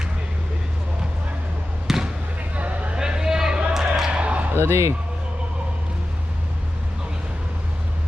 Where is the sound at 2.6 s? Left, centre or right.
Right.